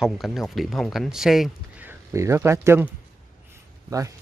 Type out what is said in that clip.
Hồng cánh ngọc điểm, hồng cánh sen, bị rớt lá chân. Đây.